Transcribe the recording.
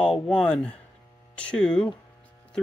1, 2,